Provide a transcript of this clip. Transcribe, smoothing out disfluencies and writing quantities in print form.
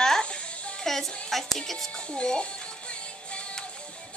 Because I think it's cool.